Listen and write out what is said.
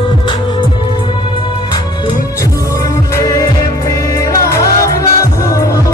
तू छू ले मेरा प्रभु।